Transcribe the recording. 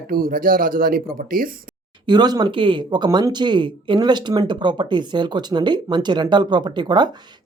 To Raza Rajadhani properties. ఈరోజు మనకి ఒక మంచి ఇన్వెస్ట్మెంట్ ప్రాపర్టీ సేల్కి వచ్చిందండి. మంచి రెంటల్ ప్రాపర్టీ కూడా.